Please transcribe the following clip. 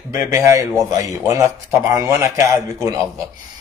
بهاي الوضعية. وأنا طبعا وأنا قاعد بيكون أفضل.